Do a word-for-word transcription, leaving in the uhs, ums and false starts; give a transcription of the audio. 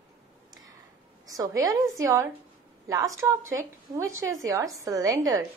So here is your last object, which is your cylinder.